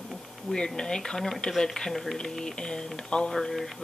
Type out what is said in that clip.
Weird night. Connor went to bed kind of early and Oliver